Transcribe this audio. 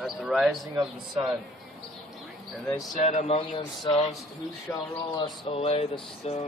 At the rising of the sun. And they said among themselves, "Who shall roll us away the stone?"